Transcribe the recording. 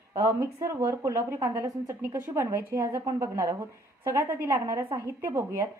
मिक्सरवर कोल्हापुरी कांदा लसूण चटणी कशी बनवायची हे आज आपण बघणार आहोत. सगळ्यात आधी लागणारं साहित्य बघूयात.